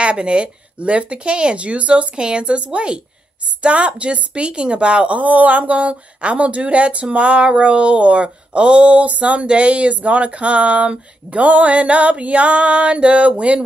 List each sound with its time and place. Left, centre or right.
0.0 s a woman's voice: right